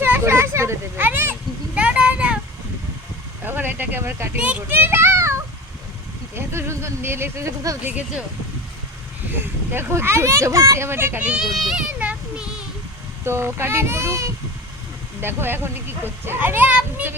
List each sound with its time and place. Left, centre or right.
0.0 s a sound: right
3.4 s a sound: right
4.4 s a child's voice: centre; by 7.8 s right
9.3 s speech: right
11.2 s a child's voice: centre
11.4 s a child's voice: centre
11.9 s child singing: centre
13.2 s speech: right
15.2 s a child's voice: right